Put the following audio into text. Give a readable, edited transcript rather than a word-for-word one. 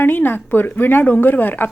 आणि नागपूर, वीणा डोंगरवार.